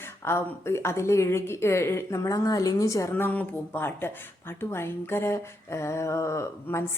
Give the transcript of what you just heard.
അതിൽ ഇഴുകി നമ്മളങ്ങ് അലിഞ്ഞു ചേർന്നങ്ങ് പോകും. പാട്ട് ഭയങ്കര മനസ്സിൽ.